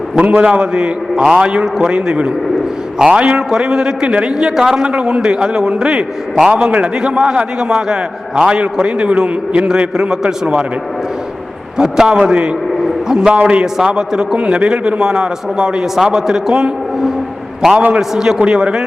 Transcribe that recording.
ஒன்பதாவது, ஆயுள் குறைந்துவிடும். ஆயுள் குறைவதற்கு நிறைய காரணங்கள் உண்டு. அதில் ஒன்று, பாவங்கள் அதிகமாக அதிகமாக ஆயுள் குறைந்துவிடும் என்று பெருமக்கள் சொல்வார்கள். பத்தாவது, அல்லாஹ்வுடைய சாபத்திற்கும் நபிகள் பெருமானார் ரசூலுல்லாஹ்வுடைய சாபத்திற்கும் பாவங்கள் செய்யக்கூடியவர்கள்.